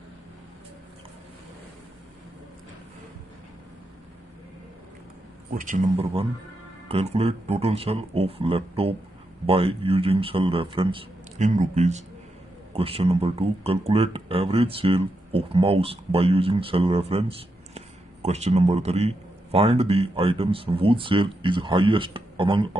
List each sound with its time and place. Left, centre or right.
5.5 s speech: right